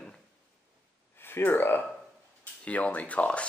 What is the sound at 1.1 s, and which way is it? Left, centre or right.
Speech, left.